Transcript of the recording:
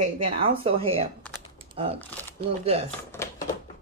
Okay, then I also have a little Gus.